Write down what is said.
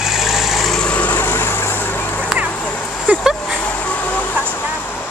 Pass it down.